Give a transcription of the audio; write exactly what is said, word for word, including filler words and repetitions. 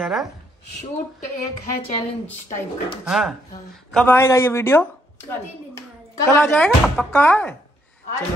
जा रहा है? शूट एक है चैलेंज टाइप का। हाँ, कब आएगा ये वीडियो? कल। कल आ जाएगा, पक्का है? चलो।